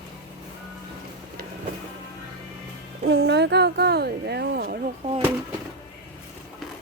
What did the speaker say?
199อีกแล้วเหรอทุกคน